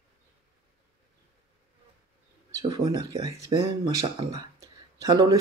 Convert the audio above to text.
شوفوا هنا كي راهي تبان ما شاء الله. تهلاو.